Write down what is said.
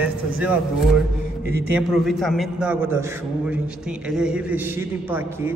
Zelador, ele tem aproveitamento da água da chuva, ele é revestido em plaqueta.